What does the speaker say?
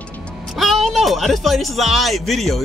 I don't know. I just feel like this is an alright video.